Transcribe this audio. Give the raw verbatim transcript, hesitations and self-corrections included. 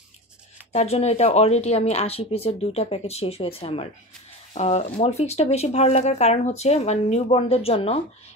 তার জন্য এটা অলরেডি আমি আশি পিসের দুইটা প্যাকেট শেষ হয়েছে আমার। মলফিক্সটা বেশি ভালো লাগার কারণ হচ্ছে মানে নিউবর্নদের জন্য।